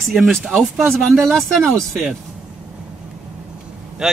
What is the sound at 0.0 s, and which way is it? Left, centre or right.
Speech, centre.